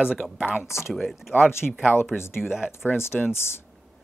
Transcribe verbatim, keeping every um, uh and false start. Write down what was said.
Has like a bounce to it. A lot of cheap calipers do that. For instance,